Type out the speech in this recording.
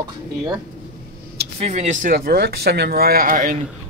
Here. Vivian is still at work. Sammy and Mariah are in.